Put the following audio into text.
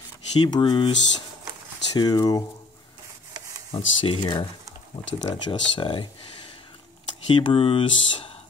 Hebrews to, let's see here, what did that just say? Hebrews